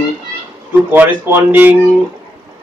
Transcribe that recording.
To corresponding.